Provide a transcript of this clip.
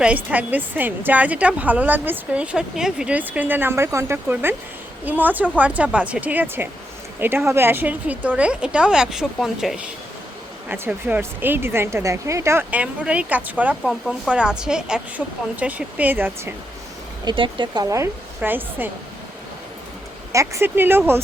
Price থাকবে same. যার যেটা ভালো লাগবে স্ক্রিনশট নিয়ে ভিডিও স্ক্রিনের নাম্বার কন্ট্যাক্ট করবেন। ইমো আছে, হোয়াটসঅ্যাপ আছে, ঠিক আছে? এটা হবে অ্যাশের ভিতরে, এটাও 150। আচ্ছা ভিউয়ার্স, এই ডিজাইনটা দেখেন, এটাও এমব্রয়ডারি কাজ করা, পমপম করা আছে, 150-এ পেয়ে যাচ্ছেন। এটা একটা colour, price same. এক সেট নিলেও।